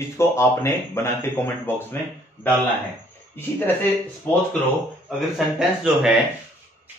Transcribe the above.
इसको आपने बना के कमेंट बॉक्स में डालना है। इसी तरह से सपोज करो अगर सेंटेंस जो है।